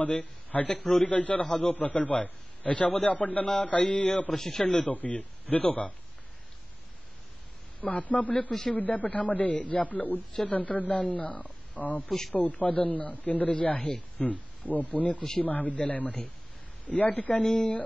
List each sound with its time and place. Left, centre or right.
0.0 s a man's voice: left
4.3 s a man's voice: centre
4.6 s a man's voice: left
7.8 s a man's voice: left
8.7 s a man's voice: left